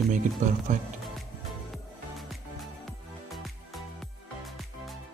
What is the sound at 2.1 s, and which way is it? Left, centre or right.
Music, centre.